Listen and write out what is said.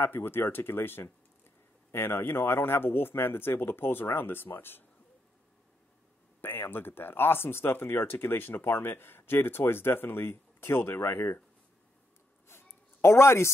Happy with the articulation. And, you know, I don't have a Wolfman that's able to pose around this much. Bam, look at that. Awesome stuff in the articulation department. Jada Toys definitely killed it right here. Alrighty,